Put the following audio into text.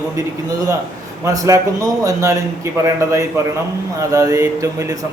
കൊണ്ടിരിക്കുന്നത് മനസ്സിലാക്കുന്നു. എന്നാലും എനിക്ക് പറയേണ്ടതായി പറയണം. അതായത് ഏറ്റവും വലിയ